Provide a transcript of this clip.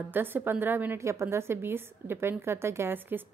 10 से 15 मिनट या 15 से 20, डिपेंड करता है गैस की।